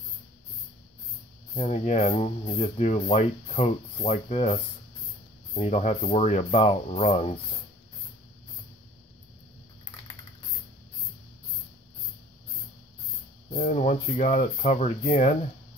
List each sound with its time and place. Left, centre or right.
1.5 s speech: left
13.5 s speech: left